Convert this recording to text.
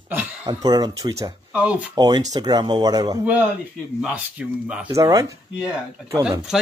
And put it on Twitter. Oh. Or Instagram or whatever. Well, if you must, you must. Is that right? Yeah. Go on then.